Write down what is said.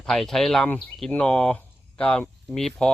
ไผ่ใช้ลำกินนอก็มีพอ